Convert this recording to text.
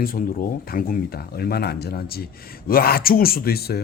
맨손으로 담굽니다. 얼마나 안전한지. 와, 죽을 수도 있어요.